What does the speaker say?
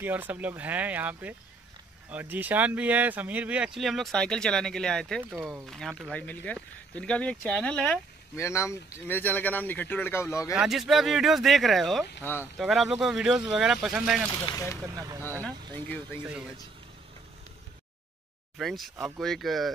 और सब लोग हैं यहाँ पे, और जीशान भी है, समीर भी है। एक्चुअली हम लोग साइकिल चलाने के लिए आए थे तो यहाँ पे भाई मिल गए। तो इनका भी एक चैनल है। मेरे चैनल का नाम निखट्टू लड़का व्लॉग है। हाँ, जिस पे आप वीडियोस देख रहे हो। हाँ। तो अगर आप लोग को वीडियोस वगैरह पसंद आएगा तो सब्सक्राइब करना पड़ेगा, है ना? Thank you so much. Friends, आपको एक